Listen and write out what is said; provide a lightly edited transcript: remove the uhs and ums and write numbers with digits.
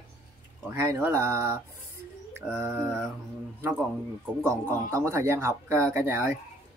Còn hai nữa là nó cũng còn trong cái thời gian học cả nhà ơi.